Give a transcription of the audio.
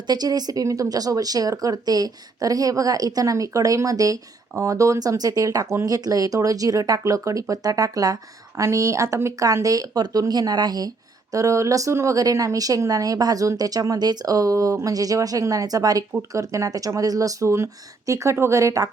त्याची रेसिपी मी तुमच्यासोबत शेअर करते. तर हे बघा, इथं ना मी कढईमध्ये 2 चमचे तेल टाकून घेतलं आहे, थोडं जिरं टाकलं, कढीपत्ता टाकला आणि आता मी कांदे परतून घेणार आहे. तर लसूण वगैरे ना मी शेंगदाणे भाजून त्याच्यामध्येच म्हणजे जेव्हा शेंगदाण्याचा बारीक कूट करते ना त्याच्यामध्येच लसूण, तिखट वगैरे टाकून.